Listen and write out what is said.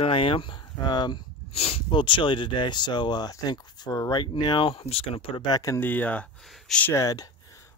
I am. A little chilly today, so I think for right now I'm just going to put it back in the shed.